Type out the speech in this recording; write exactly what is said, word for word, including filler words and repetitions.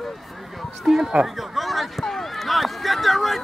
Stand up. There you go. Go, Rach. Nice. Get there, Rach.